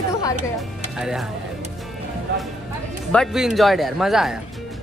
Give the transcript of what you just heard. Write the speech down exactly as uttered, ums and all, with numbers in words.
तू हार गया। अरे हाँ यार, but we enjoyed यार, मजा आया।